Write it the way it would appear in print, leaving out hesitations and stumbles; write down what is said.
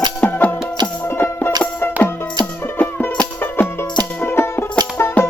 (no speech)